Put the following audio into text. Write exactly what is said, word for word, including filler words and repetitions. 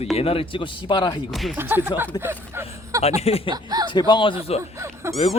예나를 찍어 씨바라 이거는 죄송한데 아니 제 방 와서 왜.